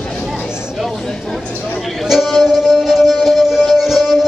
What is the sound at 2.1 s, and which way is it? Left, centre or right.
Music, centre.